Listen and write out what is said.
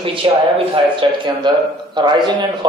पीछे आया भी था स्टेट के अंदर, राइजिंग एंड।